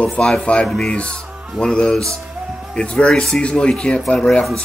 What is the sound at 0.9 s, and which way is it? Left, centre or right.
Speech, centre.